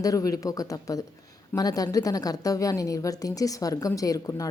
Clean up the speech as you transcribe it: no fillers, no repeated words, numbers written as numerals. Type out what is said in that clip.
అందరూ విడిపోక తప్పదు. మన తండ్రి తన కర్తవ్యాన్ని నిర్వర్తించి స్వర్గం చేరుకున్నాడు.